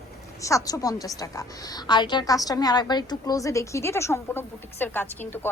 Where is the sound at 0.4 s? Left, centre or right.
Centre.